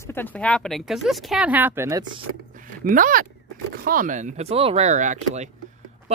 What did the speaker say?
Potentially happening, because this can happen. It's not common. It's a little rare, actually.